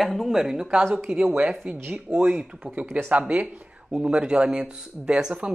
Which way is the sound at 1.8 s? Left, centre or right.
Right.